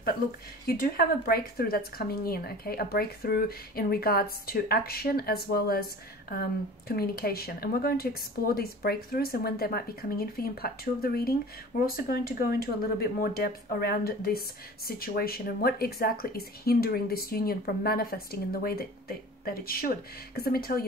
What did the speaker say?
But look, you do have a breakthrough that's coming in, okay? A breakthrough in regards to action as well as communication. And we're going to explore these breakthroughs and when they might be coming in for you in part two of the reading. We're also going to go into a little bit more depth around this situation and what exactly is hindering this union from manifesting in the way that it should. Because let me tell you,